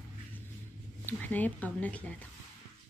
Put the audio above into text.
وحنايا بقاو لنا 3.